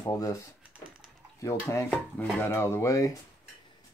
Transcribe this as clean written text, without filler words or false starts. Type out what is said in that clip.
Pull this fuel tank, move that out of the way.